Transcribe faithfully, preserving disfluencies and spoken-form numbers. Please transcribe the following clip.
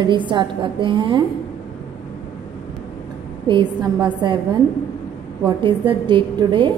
Start करते हैं। Page number seven. What is the date today?